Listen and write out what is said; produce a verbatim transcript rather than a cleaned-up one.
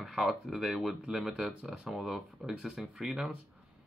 How they would limit it, uh, some of the existing freedoms.